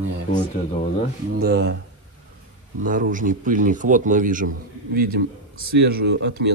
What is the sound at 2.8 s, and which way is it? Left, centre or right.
A man's voice, right.